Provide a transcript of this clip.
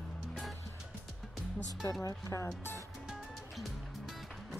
No supermercado.